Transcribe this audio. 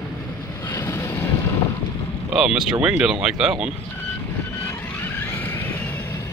Well, Mr. Wing didn't like that one.